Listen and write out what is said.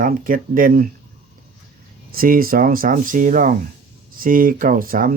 37 เด่น 42 34 รอง 493